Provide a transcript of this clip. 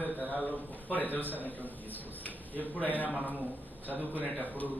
తరాల్లో గొప్ప రిజల్ట్స్ అనేటువంటి తీసుకొస్తుంది. ఎప్పుడైనా మనము చదువుకునేటప్పుడు.